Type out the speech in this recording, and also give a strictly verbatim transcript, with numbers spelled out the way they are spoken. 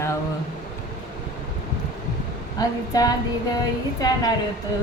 आणि चांदी गईचा नारत.